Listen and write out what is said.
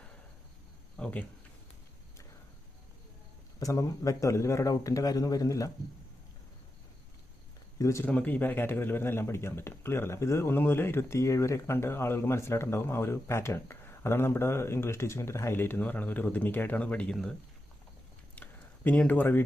Okay, അപ്പോൾ സംഭവം വ്യക്തമല്ല? ഇതിൽ വേറെ ഡൗട്ടിന്റെ കാര്യമൊന്നും വരുന്നില്ല. ഇത് വെച്ചിട്ട് നമുക്ക് ഈ കാറ്റഗറിയിൽ വരുന്ന എല്ലാം പഠിക്കാൻ പറ്റും. ക്ലിയർ അല്ല? അപ്പോൾ ഇത് 1 മുതൽ 27 വരെ കണ്ട ആളുകൾക്ക് മനസ്സിലായിട്ടുണ്ടാവും ആ ഒരു പാറ്റേൺ. അതാണ് നമ്മുടെ ഇംഗ്ലീഷ് ടീച്ചിങ്ങിന്റെ ഒരു ഹൈലൈറ്റ് എന്ന് പറയുന്നത്. ഒരു റിതമിക്കായിട്ടാണ് പഠിക്കുന്നത്. പിന്നെയുണ്ട് കുറേ.